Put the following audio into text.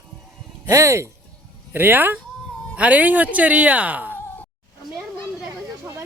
হেই রিয়া, আর এই হচ্ছে রিয়া। আমি আর মন্দিরে কইছি সবাই।